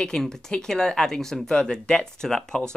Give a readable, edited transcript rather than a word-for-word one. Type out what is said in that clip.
In particular, adding some further depth to that pulse.